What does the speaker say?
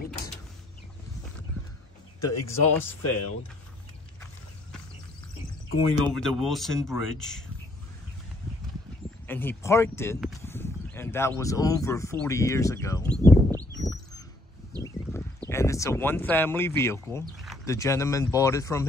The exhaust failed going over the Wilson Bridge, and he parked it, and that was over 40 years ago. And it's a one family vehicle. The gentleman bought it from